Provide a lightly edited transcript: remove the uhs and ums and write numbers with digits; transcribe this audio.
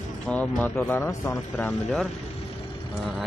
Hop, motorlarimiz Sonos Tramblyor.